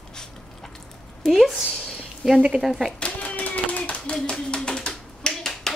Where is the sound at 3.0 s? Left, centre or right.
Left.